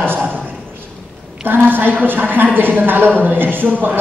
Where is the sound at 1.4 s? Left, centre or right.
Right.